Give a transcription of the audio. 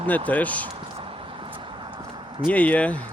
Też nie je.